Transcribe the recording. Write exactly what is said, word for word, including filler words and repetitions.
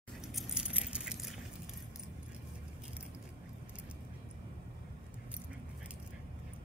(no speech)